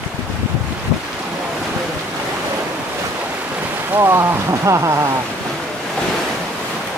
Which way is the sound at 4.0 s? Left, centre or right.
Right.